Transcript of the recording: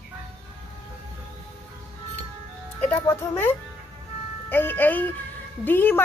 এটা প্রথমে এই ডি।